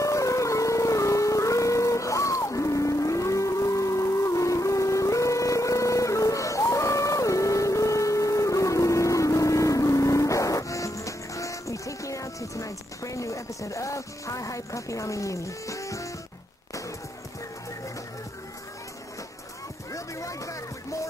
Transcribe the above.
We take you now to tonight's brand new episode of Hi Hi Puffy AmiYumi. We'll be right back with more.